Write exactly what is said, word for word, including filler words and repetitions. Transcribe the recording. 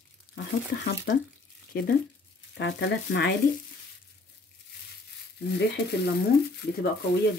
هحط حبه كده بتاع ثلاث معالق من ريحه الليمون، بتبقى قوية.